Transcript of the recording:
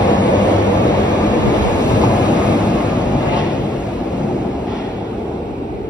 (no speech)